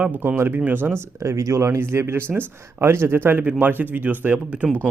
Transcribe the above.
Bu konuları bilmiyorsanız videolarını izleyebilirsiniz. Ayrıca detaylı bir market videosu da yapıp bütün bu